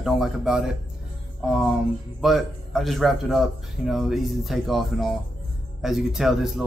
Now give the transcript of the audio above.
Don't like about it. But I just wrapped it up, you know, easy to take off and all. As you can tell, this little